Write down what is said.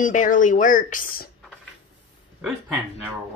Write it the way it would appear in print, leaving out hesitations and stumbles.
Barely works. Those pens never work.